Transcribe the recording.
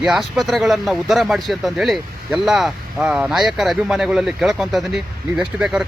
ಈ ಆಸ್ಪತ್ರೆಗಳನ್ನು ಉದ್ಧಾರ ಮಾಡಿಸಿ ಅಂತಂದೇಳಿ ಎಲ್ಲ ನಾಯಕರ ಅಭಿಮಾನಿಗಳಲ್ಲಿ ಕೇಳ್ಕೊತಾ ಇದ್ದೀನಿ. ನೀವು ಎಷ್ಟು ಬೇಕಾದ್ರೂ.